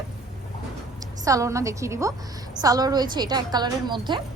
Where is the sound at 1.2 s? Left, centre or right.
Centre.